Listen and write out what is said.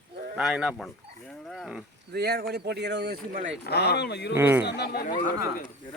நான் என்ன பண்ணேன்? இது ஏறக்குறைய போட்டு 20 வருஷத்துக்கு மேலே ஆயிடுச்சு.